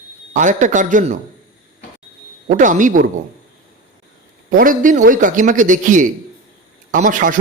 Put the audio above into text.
আর একটা কার জন্য? ওটা আমিই পরব। পরের দিন ওই কাকিমাকে দেখিয়ে আমার শাশুড়ি।